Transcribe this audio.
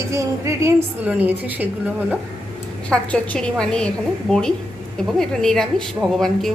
এই যে ইনগ্রেডিয়েন্টসগুলো নিয়েছি সেগুলো হলো শাক চচ্চড়ি মানে এখানে বড়ি, এবং এটা নিরামিষ, ভগবানকেও।